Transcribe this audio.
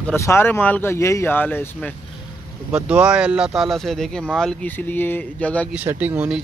सारे माल का यही हाल है इसमें। तो बददुआ है अल्लाह ताला से। देखें माल की इसलिए जगह की सेटिंग होनी।